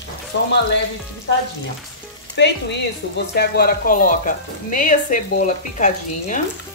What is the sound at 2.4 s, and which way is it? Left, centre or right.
Speech, left.